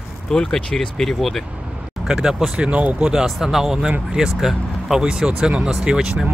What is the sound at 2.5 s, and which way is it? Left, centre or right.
Speech, right.